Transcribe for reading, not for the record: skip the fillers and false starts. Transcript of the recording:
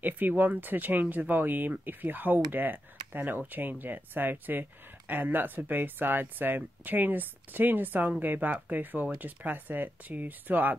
If you want to change the volume, if you hold it, then it will change it. So that's for both sides. So change the song, go back, go forward, just press it to sort out.